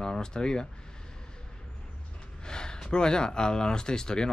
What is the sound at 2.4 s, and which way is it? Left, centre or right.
Speech, centre.